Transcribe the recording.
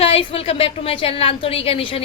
Guys, welcome back to my channel Antarik and Ishani.